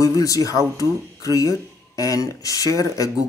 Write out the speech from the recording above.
We will see how to create and share a Google.